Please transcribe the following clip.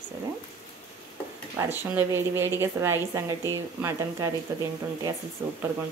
సరే, వర్షంలో వేడి వేడిగా రాగి సంగటి మటన్ కర్రీతో తింటుంటే అసలు సూపర్గా ఉంటుంది.